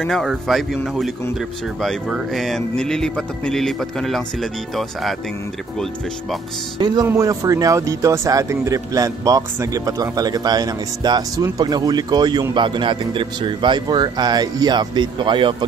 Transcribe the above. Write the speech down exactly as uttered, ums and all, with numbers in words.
Na or five yung nahuli kong drip survivor and nililipat at nililipat ko na lang sila dito sa ating drip goldfish box. Yun lang muna for now dito sa ating drip plant box. Naglipat lang talaga tayo ng isda. Soon pag nahuli ko yung bago nating drip survivor ay i-update ko kayo pag